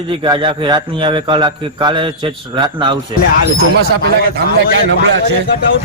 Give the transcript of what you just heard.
કે આજે આખી રાત નહીં આવે, કાલ આખી કાલે છે રાતના આવશે. ચોમાસા પહેલા કે થાંભલા ક્યાં નબળા છે?